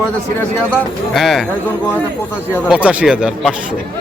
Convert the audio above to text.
86,000। হ্যাঁ। একজন 85,000। 85,500।